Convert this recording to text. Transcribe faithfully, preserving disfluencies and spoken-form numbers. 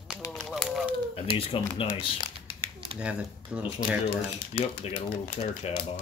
And these come nice. They have the little This one's yours. tear tab. Yep, they got a little tear tab on.